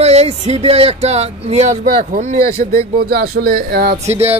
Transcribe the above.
এই সিডিআই একটা নিয়ে আসবো এখন, নিয়ে এসে দেখবো যে আসলে সিডিআই।